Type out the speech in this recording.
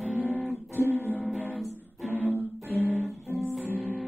To your nose,